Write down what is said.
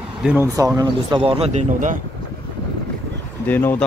Denovni sog'ingan do'stlar bormi? Denovda. Denovda.